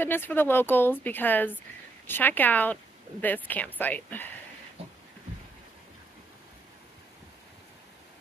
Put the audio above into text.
Goodness for the locals, because check out this campsite.